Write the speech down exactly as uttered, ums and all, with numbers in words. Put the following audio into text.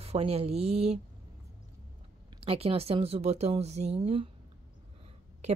Fone ali. Aqui nós temos o botãozinho, que é